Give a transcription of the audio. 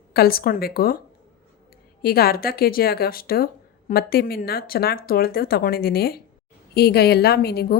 ಕಲಿಸ್ಕೊಳ್ಬೇಕು. ಈಗ ಅರ್ಧ ಕೆಜಿ ಆಗೋಷ್ಟು ಮತ್ತಿ ಮೀನನ್ನ ಚೆನ್ನಾಗಿ ತೊಳೆದು ತಗೊಂಡಿದ್ದೀನಿ. ಈಗ ಎಲ್ಲ ಮೀನಿಗೂ.